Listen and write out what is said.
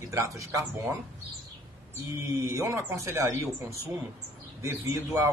Hidratos de carbono. E eu não aconselharia o consumo devido ao